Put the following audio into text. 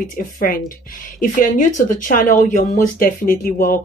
With a friend. If you're new to the channel, you're most definitely welcome.